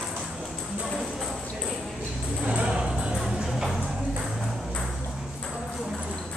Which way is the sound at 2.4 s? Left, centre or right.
Right.